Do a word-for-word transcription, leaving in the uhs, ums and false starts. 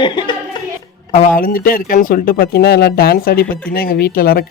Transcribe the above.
அவள் அழுந்துட்டே இருக்கான்னு சொல்லிட்டு பார்த்தீங்கன்னா எல்லாம் டான்ஸ் ஆடி பார்த்தீங்கன்னா எங்கள் வீட்டில் எல்லாரும்.